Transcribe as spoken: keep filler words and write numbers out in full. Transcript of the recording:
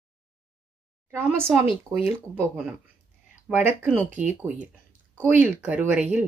ராமசுவாமி கோயில் கும்பகோணம். வடக்கு நோக்கிய கோயில். கோயில் கருவறையில்.